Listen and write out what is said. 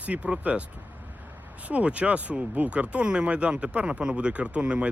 Протесту. Свого часу був картонний майдан, тепер, напевно, буде картонний майдан.